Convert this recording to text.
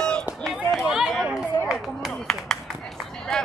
Dice viernes 11, ¿o cómo dice?